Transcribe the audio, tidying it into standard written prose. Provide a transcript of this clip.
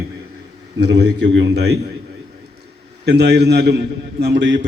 നിർവഹിക്കുകയുണ്ടായി. എന്തായിരുന്നാലും നമ്മുടെ ഈ